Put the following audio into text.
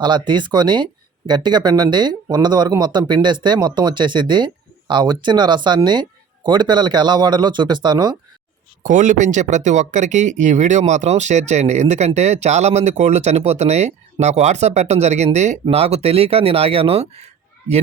అలా తీసుకొని గట్టిగా పిండండి. ఉన్నది వరకు మొత్తం పిండేస్తే మొత్తం వచ్చేసిద్ది. ఆ వచ్చిన రసాన్ని కోడి పిల్లలకి ఎలా వాడాలో చూపిస్తాను. కోళ్ళు పెంచే ప్రతి ఒక్కరికి ఈ వీడియో మాత్రం షేర్ చేయండి. ఎందుకంటే చాలామంది కోళ్ళు చనిపోతున్నాయి. నాకు వాట్సాప్ పెట్టడం జరిగింది. నాకు తెలియక నేను ఆగాను.